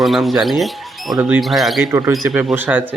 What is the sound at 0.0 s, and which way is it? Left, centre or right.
Speech, centre.